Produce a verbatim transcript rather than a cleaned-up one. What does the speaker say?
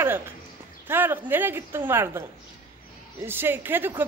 Tarık, Tarık nereye gittin vardın? Şey kedi köpek.